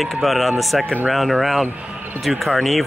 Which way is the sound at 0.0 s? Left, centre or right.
Centre.